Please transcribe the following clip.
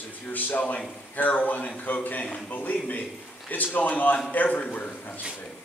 If you're selling heroin and cocaine. And believe me, it's going on everywhere in Pennsylvania.